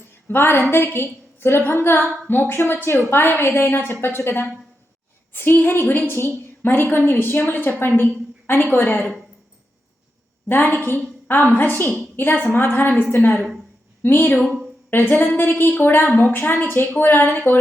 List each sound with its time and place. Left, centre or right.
0.3 s a woman's voice: left
10.5 s a woman's voice: left